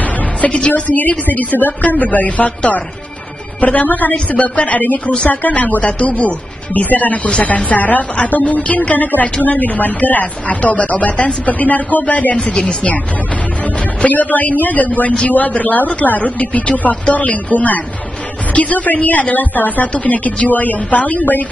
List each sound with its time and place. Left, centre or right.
0.0 s a woman's voice: left
8.4 s a woman's voice: left
10.5 s a woman's voice: left
12.4 s a woman's voice: left
14.0 s a woman's voice: left
15.0 s a woman's voice: left